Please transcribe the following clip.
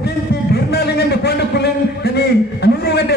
Pinti birna lingan de konde kulen kani anurungan de.